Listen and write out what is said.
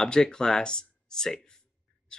Object Class Safe.